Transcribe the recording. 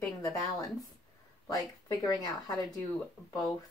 The balance, like figuring out how to do both.